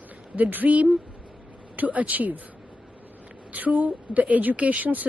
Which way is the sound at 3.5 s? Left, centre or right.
Right.